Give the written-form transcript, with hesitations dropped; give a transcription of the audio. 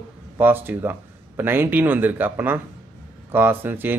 Positive தான். இப்போ 19 வந்திருக்கு, அப்போனா காசு சேஞ்ச்.